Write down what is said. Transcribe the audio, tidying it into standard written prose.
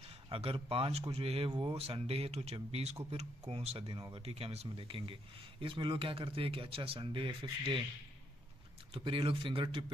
अगर 5 को जो है वो संडे है तो 26 को फिर कौन सा दिन होगा, ठीक है। हम इसमें देखेंगे। इसमें लोग क्या करते हैं कि अच्छा संडे है, फिफ्थ डे, तो फिर ये लोग फिंगर टिप।